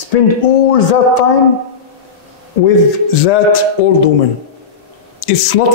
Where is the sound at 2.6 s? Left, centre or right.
Left.